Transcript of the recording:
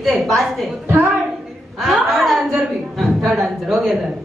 थे, पांच थे। थर्ड। हाँ, थर्ड आंसर भी। हाँ, थर्ड आंसर हो गया सर।